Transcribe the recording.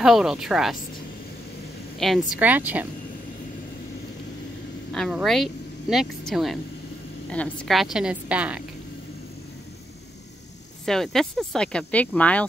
Total trust. And scratch him. I'm right next to him and I'm scratching his back. So this is like a big milestone.